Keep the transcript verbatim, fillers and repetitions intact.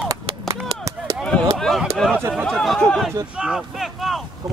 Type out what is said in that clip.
No, not yet, not yet, not yet, not yet. No.